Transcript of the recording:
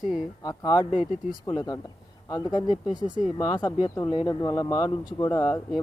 ఆ కార్డు అయితే తీసుకోలేదంట. అందుకని చెప్పేసి మా సభ్యత్వం లేనందువల్ల మా నుంచి కూడా.